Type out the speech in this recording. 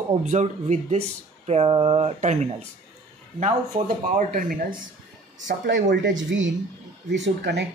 Observed with this terminals. Now for the power terminals, supply voltage Vin we should connect.